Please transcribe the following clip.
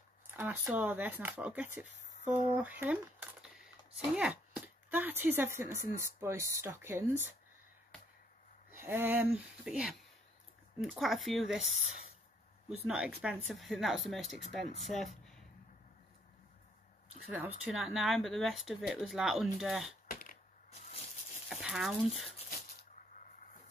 And I saw this and I thought I'll get it for him. So yeah, that is everything that's in this boy's stockings. But yeah, quite a few of this was not expensive. I think that was the most expensive. So that was 2.99, but the rest of it was like under £1.